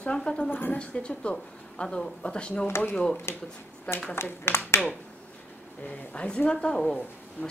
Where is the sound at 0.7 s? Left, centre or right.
Left.